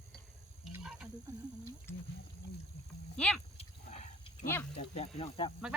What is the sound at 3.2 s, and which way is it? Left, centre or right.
Speech, centre.